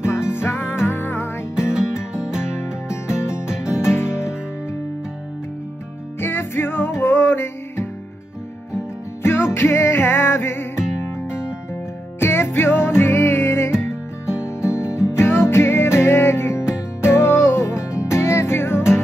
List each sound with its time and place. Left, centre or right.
0.0 s music: left
1.5 s music: centre
3.2 s music: left
3.4 s music: centre
6.1 s music: left
9.2 s music: left
10.8 s music: centre
12.2 s music: left
14.9 s music: centre
15.1 s music: left